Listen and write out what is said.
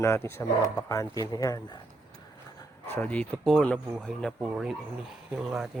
Natin sa mga bakante na yan. So dito po, nabuhay na po rin uli yung ating